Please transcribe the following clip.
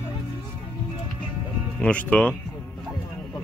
Ну что?